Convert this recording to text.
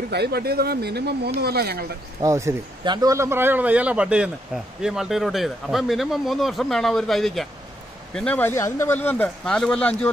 ഒരു തൈ ബഡ് ചെയ്താൽ മിനിമം 3 കൊല്ലം ഞങ്ങളുടെ. ശരി. 2 കൊല്ലം പ്രായമുള്ള തൈയല്ല ബഡ് ചെയ്യുന്നത് ഈ മൾട്ടി റൂട്ട് ചെയ്ത്. അപ്പം മിനിമം 3 വർഷം വേണം ഒരു തൈ വയ്ക്കാൻ. പിന്നെ അതിന്റെ വലുതുണ്ട് 4 കൊല്ലം 5 കൊല്ലം.